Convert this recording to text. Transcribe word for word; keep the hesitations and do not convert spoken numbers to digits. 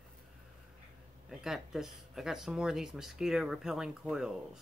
I got this, I got some more of these mosquito repelling coils.